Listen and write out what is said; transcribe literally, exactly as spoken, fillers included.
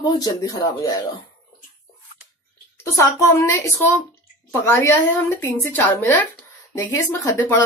बहुत जल्दी खराब हो जाएगा। तो साग को हमने इसको पका लिया है हमने तीन से चार मिनट। देखिए इसमें खद्दे पड़ा।